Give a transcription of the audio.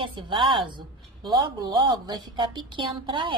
Esse vaso, logo, logo, vai ficar pequeno para